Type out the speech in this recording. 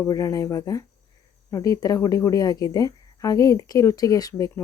ಬಿಡೋಣ ಇವಾಗ. ನೋಡಿ, ಈ ಥರ ಹುಡಿ ಹುಡಿ ಆಗಿದೆ. ಹಾಗೆ ಇದಕ್ಕೆ ರುಚಿಗೆ ಎಷ್ಟು ಬೇಕು.